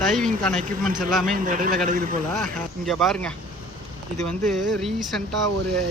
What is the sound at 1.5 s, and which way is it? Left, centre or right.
Speech, right.